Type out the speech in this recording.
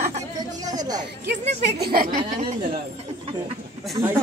किसने फेंका?